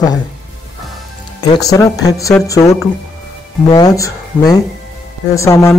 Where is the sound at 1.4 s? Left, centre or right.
Centre.